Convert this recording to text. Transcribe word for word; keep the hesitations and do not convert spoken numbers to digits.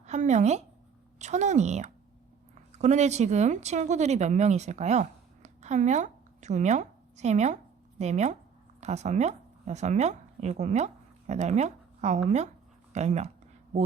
한 명에 천 원이에요. 그런데 지금 친구들이 몇 명 있을까요? 한 명, 두 명, 세 명, 네 명, 다섯 명, 여섯 명, 일곱 명, 여덟 명, 아홉 명, 열 명.